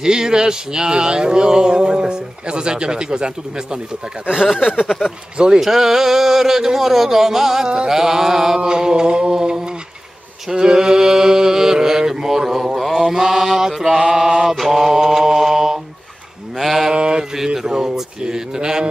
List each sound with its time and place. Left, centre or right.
0.0 s speech: centre
4.6 s speech: centre
10.5 s mantra: centre
13.0 s mantra: centre
16.5 s sheep: centre
16.9 s mantra: right
17.6 s a sound: centre